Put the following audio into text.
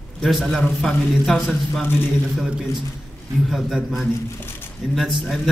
There's a lot of family, thousands of family in the Philippines. You help that money. And that's I'm not.